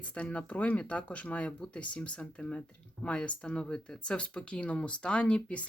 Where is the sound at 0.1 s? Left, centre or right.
Left.